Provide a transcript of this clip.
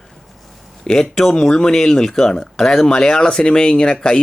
ഏറ്റവും മുൾമുനയിൽ നിൽക്കുകയാണ്. അതായത് മലയാള സിനിമയെ ഇങ്ങനെ കൈ